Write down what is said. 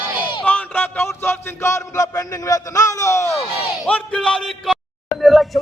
Contract out sourcing కార్మికుల pending వేతనాలు వర్ధిల్లాలి. నిర్లక్ష్యం.